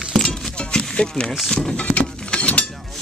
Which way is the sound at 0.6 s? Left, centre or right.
Left.